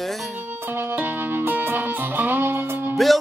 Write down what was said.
Bill.